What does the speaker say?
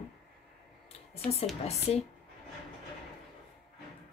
Et ça, c'est le passé.